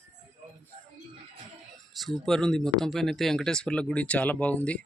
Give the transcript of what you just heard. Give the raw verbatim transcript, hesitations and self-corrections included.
Super ఉంది మొత్తం పైన అయితే వెంకటేశ్వర్ల గుడి చాలా బాగుంది.